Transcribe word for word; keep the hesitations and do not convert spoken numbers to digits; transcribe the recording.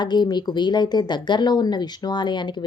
అలాగే మీకు వీలైతే దగ్గరలో ఉన్న విష్ణు ఆలయానికి.